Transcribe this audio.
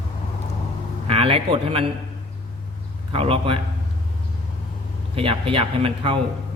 หาอะไรกดให้มัน เข้าล็อกไว้ ขยับขยับให้มันเข้า